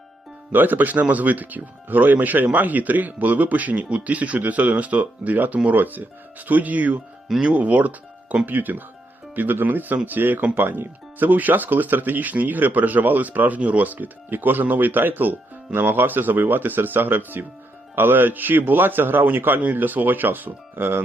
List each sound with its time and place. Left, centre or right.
0.5 s a man's voice: right